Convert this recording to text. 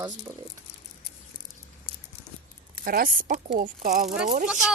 Болить. Розпаковка Аврори.